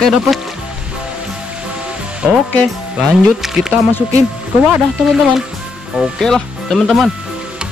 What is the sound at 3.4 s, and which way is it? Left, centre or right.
Speech, centre.